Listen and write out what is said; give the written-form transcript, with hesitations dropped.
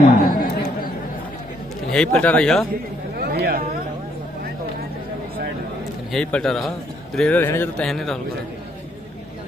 यही पलटा रही है, यही पलटा रहा। रेडर हेने जाता हेने रहल।